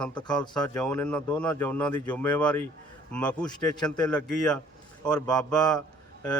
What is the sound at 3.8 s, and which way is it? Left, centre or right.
Speech, centre.